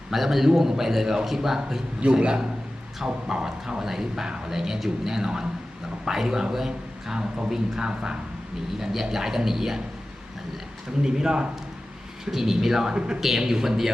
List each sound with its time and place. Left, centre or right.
0.1 s a man's voice: centre
2.1 s a man's voice: centre
11.0 s a man's voice: centre
13.1 s a man's voice: centre